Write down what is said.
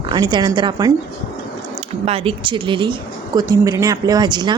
आणि त्यानंतर आपण बारीक चिरलेली कोथिंबीरने आपल्या भाजीला.